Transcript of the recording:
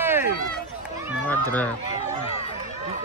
Wa jrê.